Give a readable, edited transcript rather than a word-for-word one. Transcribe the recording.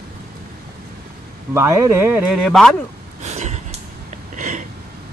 Vải để bán.